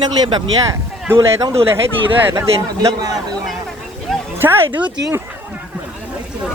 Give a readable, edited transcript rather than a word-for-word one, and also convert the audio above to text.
นักเรียนแบบเนี้ยดูแลต้องดูแลให้ดีด้วย นักเรียน ใช่ดื้อจริง